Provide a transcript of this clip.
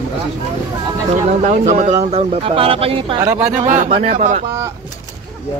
Selamat ulang tahun. Selamat ulang tahun Bapak. Apa harapannya Pak? Harapannya Pak? Harapannya apa Pak? Ya.